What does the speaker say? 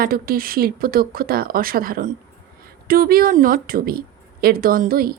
নাটকটির শিল্প দক্ষতা অসাধারণ। To be or not to be এর দ্বন্দ্বই।